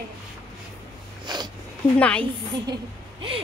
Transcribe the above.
Nice.